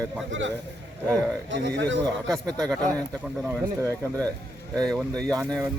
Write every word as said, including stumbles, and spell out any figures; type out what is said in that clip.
ಮಾಡ್ತಿದ್ದೇವೆ. ಆ, ಇದು ಇದೊಂದು ಆಕಸ್ಮಿಕ ಘಟನೆ ಅಂತಕೊಂಡು ನಾವು ಎಣಿಸ್ತೇವೆ. ಯಾಕಂದರೆ ಒಂದು ಈ ಆನೆಯನ್ನು.